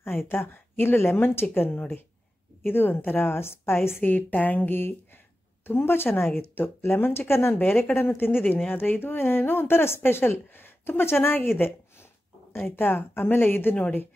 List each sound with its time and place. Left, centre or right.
0.3 s a woman's voice: left
4.0 s a woman's voice: left
12.5 s a woman's voice: left